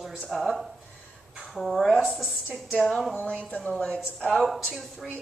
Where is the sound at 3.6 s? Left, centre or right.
Centre.